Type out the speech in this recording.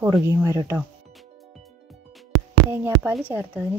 കുറുകിയും വരും കേട്ടോ. തേങ്ങാപ്പാൽ ചേർത്തതിന്.